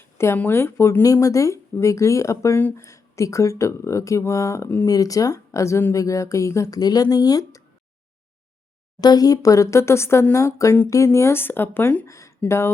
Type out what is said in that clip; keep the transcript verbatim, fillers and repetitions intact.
त्यामुळे फोडणीमध्ये वेगळी आपण तिखट किंवा मिरच्या अजून वेगळ्या काही घातलेल्या नाही आहेत. आता ही परतत असताना कंटिन्युअस आपण डाव.